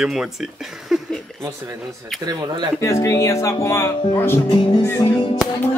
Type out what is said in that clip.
Emoții. Nu se vede, nu se vede. Tremură alea. Vezi că ies acum. Nu așa.